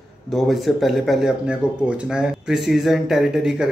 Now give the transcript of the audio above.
2 बजे से पहले पहले अपने को पहुंचना है। Precision territory.